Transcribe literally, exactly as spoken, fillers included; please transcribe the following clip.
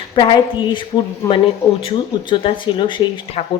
প্রায় তিরিশ ফুট মানে উঁচু উচ্চতা ছিল সেই ঠাকুর।